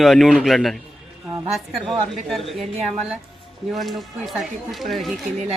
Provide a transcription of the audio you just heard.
निवडणूक लढणार आहे? भास्कर भाऊ आंबेकर यांनी आम्हाला निवडणुकीसाठी खूप हे केलेलं.